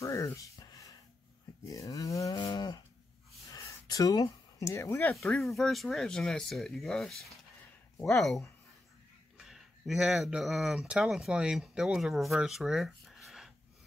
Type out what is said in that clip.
Rares. Yeah. Two. Yeah, we got three reverse rares in that set, you guys. Wow. We had the Talonflame. That was a reverse rare.